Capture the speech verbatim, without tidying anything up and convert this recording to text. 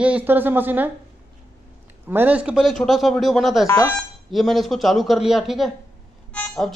ये इस तरह से मशीन है। मैंने इसके पहले एक छोटा सा वीडियो बना था इसका, ये मैंने इसको चालू कर लिया, ठीक है। अब।